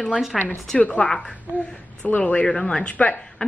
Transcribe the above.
Lunchtime, it's 2 o'clock. It's a little later than lunch, but I'm